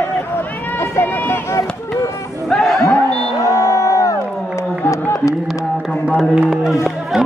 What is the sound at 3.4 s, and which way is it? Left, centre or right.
Crowd, left.